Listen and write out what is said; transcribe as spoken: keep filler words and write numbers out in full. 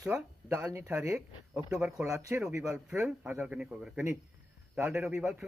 Da·alni tarik Oktober kolachi Robibar prung hajar gni kolgrikgni. Dalde Robibar.